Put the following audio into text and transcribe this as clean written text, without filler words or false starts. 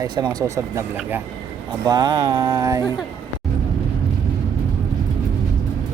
Sa mga susunod na vlog, ha. Bye-bye!